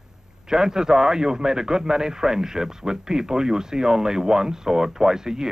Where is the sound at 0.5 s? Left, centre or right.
Centre.